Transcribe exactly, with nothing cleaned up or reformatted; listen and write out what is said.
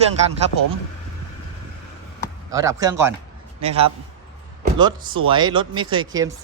รื่องกันครับผม เอาดับเครื่องก่อนนะครับ รถสวย รถไม่เคยเคลม